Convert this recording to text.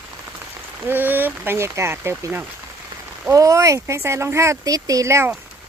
บรรยากาศเด้อพี่น้อง โอ้ย แพงใส่รองเท้าติดตีนแล้ว